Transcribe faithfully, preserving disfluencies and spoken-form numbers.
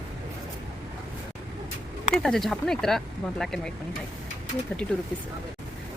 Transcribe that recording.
ते ताजे झापनो एक तरह black and white पनि है. ये thirty two rupees.